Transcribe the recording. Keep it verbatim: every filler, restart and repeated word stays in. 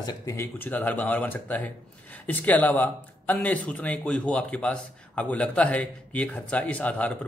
सकते हैं, एक उचित आधार हमारा बन सकता है। इसके अलावा अन्य सूचनाएं कोई हो आपके पास, आपको लगता है कि ये खर्चा इस आधार पर।